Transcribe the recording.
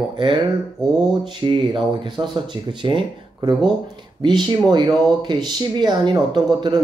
L, O, G라고 이렇게 썼었지. 그치? 그리고 밑이 뭐 이렇게 10이 아닌 어떤 것들은